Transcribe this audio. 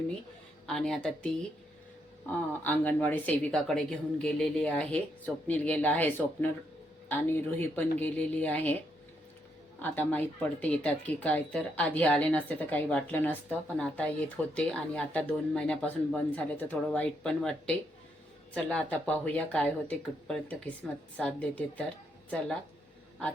मी आणि आता ती अंगणवाडी सेविकाकडे घेऊन गेलेली आहे. स्वप्नील गेला आहे, स्वप्न आणि रुही पण गेलेली आहे. आता माहीत पडते येतात की काय. तर आधी आले नसते तर काही वाटलं नसतं, पण आता येत होते आणि आता 2 महिन्यापासून बंद झाले तर थोडं वाईट पण वाटते. चला, आता पाहूया काय होते, कुठपर्यंत किस्मत साथ देते. तर चला.